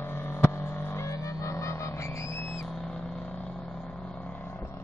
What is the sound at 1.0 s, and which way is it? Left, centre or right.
Music, left.